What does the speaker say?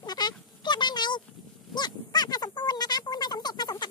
นะคะเคลือบด้านใน เนี่ยก็ผสมปูนนะคะปูนผสมเสร็จผสมกับ